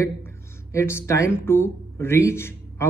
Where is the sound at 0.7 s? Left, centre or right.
Centre.